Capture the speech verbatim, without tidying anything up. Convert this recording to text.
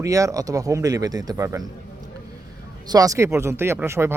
Courier অথবা home ডেলিভারিতে নিতে পারবেন। সো আজকে এই পর্যন্তই, আপনারা সবাই।